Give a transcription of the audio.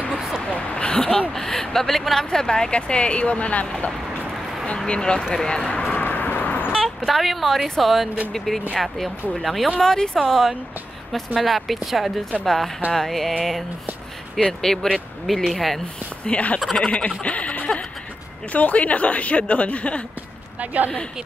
Gusto ko. Babalik muna kami sa bahay kasi iwan muna namin to. Yung ginrocery natin. Punta kami yung Morrison. Doon bibili ni ate yung kulang. Yung Morrison, mas malapit siya doon sa bahay. And yun, favorite bilihan ni ate. Suki na nga siya doon. Lagi ako nakikita.